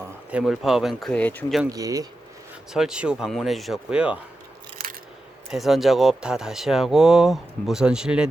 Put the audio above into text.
대물 파워뱅크의 충전기 설치 후 방문해 주셨고요. 배선 작업 다 다시 하고 무선 실내.